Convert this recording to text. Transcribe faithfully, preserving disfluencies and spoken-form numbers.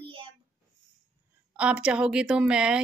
आप चाहोगे तो मैं।